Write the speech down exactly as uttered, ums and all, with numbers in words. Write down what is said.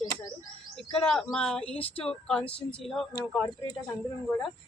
చేశారు. ఇక్కడ మా ఈస్ట్ కాన్స్టిట్యున్సీలో మేము కార్పొరేటర్స్ అందరం కూడా.